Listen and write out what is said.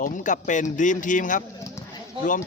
มกับเป็นดรีมทีมครับ รวม